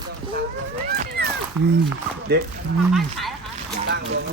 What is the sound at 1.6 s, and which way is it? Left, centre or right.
Speech, centre.